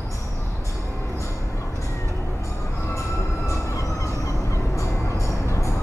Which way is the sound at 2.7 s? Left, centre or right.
Left.